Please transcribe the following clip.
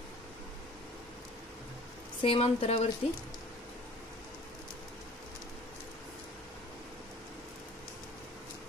Same अंतरावरती.